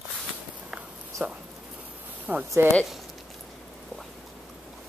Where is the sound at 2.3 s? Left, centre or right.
Right.